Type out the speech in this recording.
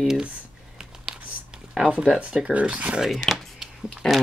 These alphabet stickers.